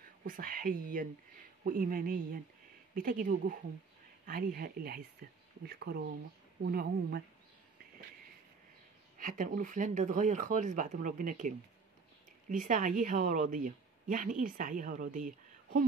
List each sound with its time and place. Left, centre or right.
0.2 s a woman's voice: right
9.2 s a woman's voice: right